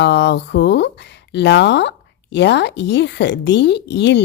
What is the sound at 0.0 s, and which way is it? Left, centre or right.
Speech, left.